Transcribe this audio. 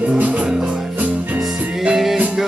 My life. Sing.